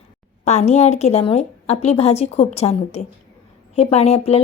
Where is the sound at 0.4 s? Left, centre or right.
Left.